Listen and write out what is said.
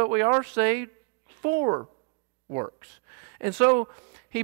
But we are saved for works. And so he